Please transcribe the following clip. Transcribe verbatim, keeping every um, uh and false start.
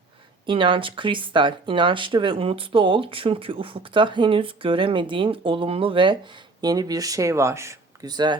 İnanç, kristal, inançlı ve umutlu ol çünkü ufukta henüz göremediğin olumlu ve yeni bir şey var. Güzel.